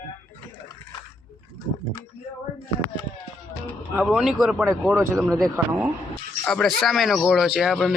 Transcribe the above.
આપણે ઓની કોરે પણ એક ઘોડો છે, તમને દેખાણો. આપણે સામેનો ઘોડો છે આપણે.